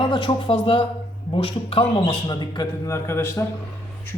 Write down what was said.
Arada çok fazla boşluk kalmamasına dikkat edin arkadaşlar.